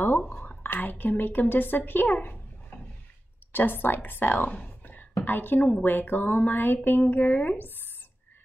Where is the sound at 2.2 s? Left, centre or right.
Left.